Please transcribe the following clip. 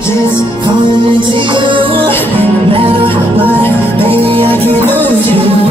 Just falling into you, no matter what, baby, I can't lose you.